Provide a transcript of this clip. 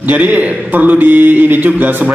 Jadi perlu di ini juga sebenarnya.